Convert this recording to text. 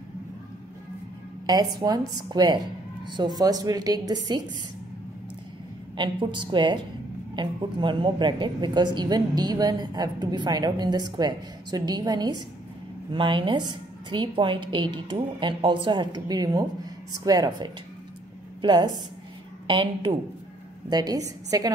S1 square. So first we'll take the 6 and put square and put one more bracket, because even D1 have to be find out in the square. So D1 is minus 3.82 and also have to be removed square of it, plus N2, that is second.